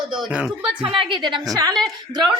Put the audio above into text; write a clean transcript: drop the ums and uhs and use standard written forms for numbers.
ತುಂಬಾ ಚೆನ್ನಾಗಿದೆ ನಮ್ಮ ಶಾಲೆ ಗ್ರೌಂಡ್.